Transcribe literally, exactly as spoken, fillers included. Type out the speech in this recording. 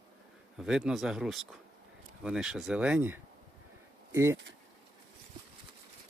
Видно загрузку. Вони ще зелені. І